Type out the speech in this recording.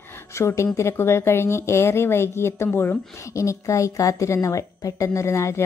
Shooting തിരക്കുകൾ കഴിഞ്ഞ് ഏറെ വൈകിയെത്തുമ്പോഴും എനിക്കായി കാത്തിരുന്നവൾ. പെട്ടെന്നൊരു നാൾ.